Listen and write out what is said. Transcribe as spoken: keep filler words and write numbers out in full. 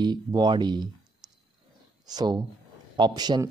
Body. So option.